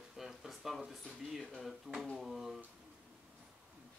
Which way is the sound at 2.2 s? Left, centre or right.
Centre.